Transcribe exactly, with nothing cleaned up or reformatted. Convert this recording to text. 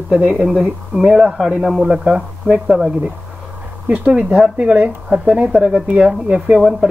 ಎಂದು ಮೇಳ ಹಾಡಿನ ಮೂಲಕ ವ್ಯಕ್ತವಾಗಿದೆ. ಇಷ್ಟು ವಿದ್ಯಾರ್ಥಿಗಳೇ, ಹತ್ತನೇ ತರಗತಿಯ F A one.